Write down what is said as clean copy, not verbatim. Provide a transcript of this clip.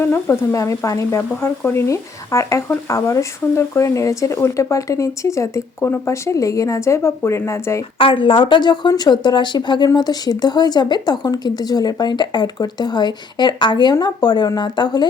জন্য প্রথমে আমি পানি ব্যবহার করিনি। আর এখন আবারও সুন্দর করে নেড়েচেড়ে উল্টে পাল্টে নিচ্ছি যাতে কোনো পাশে লেগে না যায় বা পুড়ে না যায়। আর লাউটা যখন 70-80 ভাগের মতো সিদ্ধ হয়ে যাবে তখন কিন্তু ঝোলের পানিটা অ্যাড করতে হয়, এর আগেও না পরেও না, তাহলে।